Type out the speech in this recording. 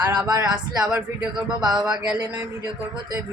আর আবার আসলে আবার ভিডিও করবো, বাবা গেলে নয় ভিডিও করবো। তো।